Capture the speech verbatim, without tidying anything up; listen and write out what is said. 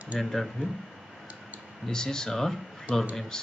Render view. This is our floor beams.